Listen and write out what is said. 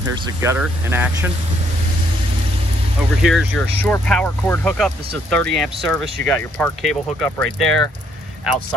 There's the gutter in action. Over here's your shore power cord hookup. This is a 30 amp service. You got your park cable hookup right there. Outside.